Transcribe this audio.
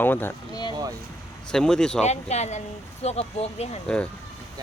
มันเถอะ แม่น ใส่มือที่สอง แผนการอันสกปรกเด้หั่น เออ